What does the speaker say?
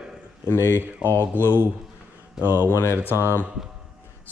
And they all glow one at a time.